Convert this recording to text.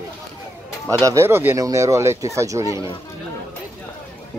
Ma davvero viene 1 euro a letto i fagiolini?